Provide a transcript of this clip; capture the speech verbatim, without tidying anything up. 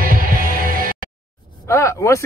Uh, once